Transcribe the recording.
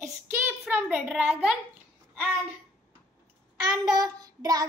Escape from the dragon, and the dragon.